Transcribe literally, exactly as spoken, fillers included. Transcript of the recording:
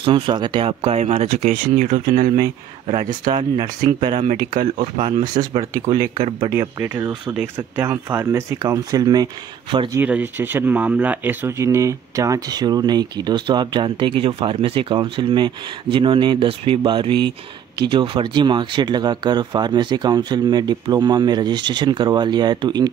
दोस्तों, स्वागत है आपका M R education YouTube channel में। राजस्थान नर्सिंग, पैरामेडिकल और फार्मासिस्ट भर्ती को लेकर बड़ी अपडेट है। दोस्तों देख सकते हैं हम, फार्मेसी काउंसिल में फर्जी रजिस्ट्रेशन मामला, एसओजी ने जांच शुरू नहीं की। दोस्तों आप जानते हैं कि जो फार्मेसी काउंसिल में जिन्होंने दसवीं बारहवीं की जो फर्जी मार्कशीट लगाकर फार्मेसी काउंसिल में डिप्लोमा में रजिस्ट्रेशन करवा लिया है, तो इन।